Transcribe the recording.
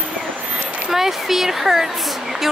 My feet hurts. You